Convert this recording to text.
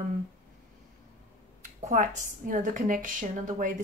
Quite, you know, the connection and the way